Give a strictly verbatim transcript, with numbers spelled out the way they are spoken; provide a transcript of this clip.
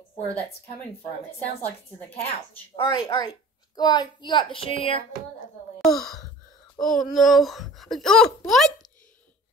Where that's coming from. It sounds like it's in the couch. All right, all right. Go on. You got this, Junior. Oh, oh no. Oh, what?